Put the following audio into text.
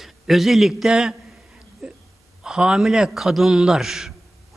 Özellikle hamile kadınlar.